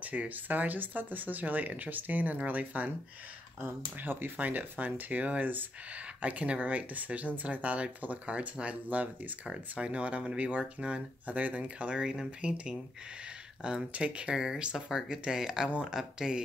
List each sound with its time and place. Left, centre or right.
0.0 s speech: right
3.6 s speech: right
4.4 s speech: right
5.2 s speech: right
8.8 s speech: right
9.5 s speech: right
11.2 s speech: right
12.0 s speech: centre
14.3 s speech: centre